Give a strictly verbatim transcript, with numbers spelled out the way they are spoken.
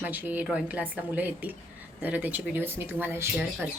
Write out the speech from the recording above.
माझी ड्रॉइंग क्लासला मुलं येतील, तर त्याचे व्हिडिओज मी तुम्हाला शेअर करते.